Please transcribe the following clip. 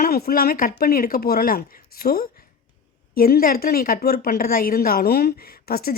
நம்ம ஃபுல்லாமே கட் பண்ணி எடுக்க போகிறோம்ல. ஸோ எந்த இடத்துல நீங்கள் கட் ஒர்க் பண்ணுறதா இருந்தாலும் ஃபஸ்ட்டு.